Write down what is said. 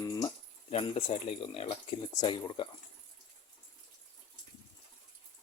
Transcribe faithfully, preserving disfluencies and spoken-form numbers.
ഒന്ന് രണ്ട് സൈഡിലേക്ക് ഒന്ന് ഇളക്കി മിക്സാക്കി കൊടുക്കുക.